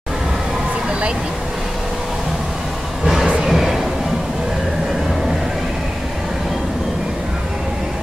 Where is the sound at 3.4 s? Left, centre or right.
Centre.